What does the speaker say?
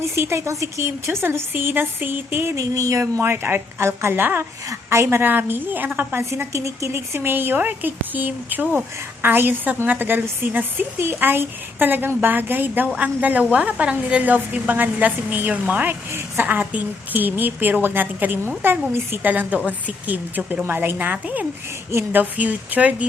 Bumisita itong si Kim Chiu sa Lucena City ni Mayor Mark Alcala ay marami ang nakapansin na kinikilig si Mayor kay Kim Chiu. Ayon sa mga taga Lucena City ay talagang bagay daw ang dalawa. Parang nila-love team pa nga nila si Mayor Mark sa ating Kimi. Pero wag natin kalimutan, bumisita lang doon si Kim Chiu. Pero malay natin in the future, di